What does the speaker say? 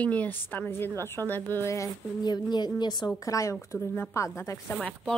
Nie Stany Zjednoczone nie są krajem, który napada, tak samo jak